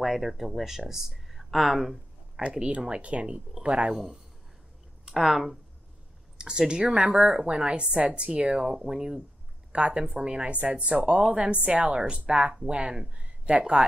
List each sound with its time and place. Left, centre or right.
0.0 s speech: centre
2.7 s speech: right
3.9 s speech: centre
6.3 s a sound: centre
6.7 s speech: centre
13.2 s a sound: right